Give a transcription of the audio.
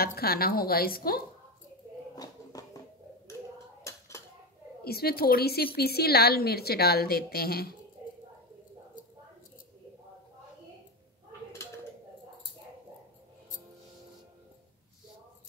खाना होगा इसको। इसमें थोड़ी सी पीसी लाल मिर्च डाल देते हैं।